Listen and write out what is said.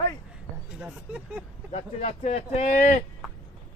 যাচ্ছে যাচ্ছে যাচ্ছে।